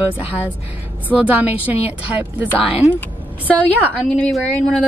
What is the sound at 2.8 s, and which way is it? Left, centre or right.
Speech, right.